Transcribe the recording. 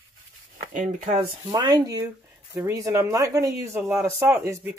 And because, mind you, the reason I'm not going to use a lot of salt is because